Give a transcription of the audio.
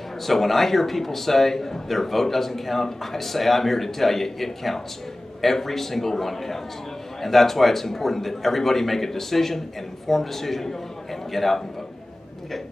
So when I hear people say their vote doesn't count, I say I'm here to tell you it counts. Every single one counts. And that's why it's important that everybody make a decision, an informed decision, and get out and vote. Okay.